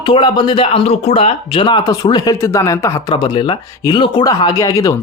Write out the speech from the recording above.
ತೋಳ ಬಂದಿದೆ ಅಂದ್ರೂ ಕೂಡ ಜನ ಆತ ಸುಳ್ಳು ಹೇಳ್ತಿದ್ದಾನೆ ಅಂತ ಹತ್ರ ಬರಲಿಲ್ಲ. ಇಲ್ಲೂ ಕೂಡ ಹಾಗೆ ಆಗಿದೆ.